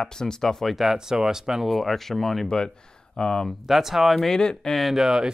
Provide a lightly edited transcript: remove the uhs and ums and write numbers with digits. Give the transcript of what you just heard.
And stuff like that, so I spent a little extra money, but that's how I made it. And if